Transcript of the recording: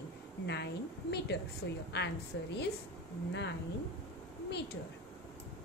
9 meter. So your answer is 9 meter.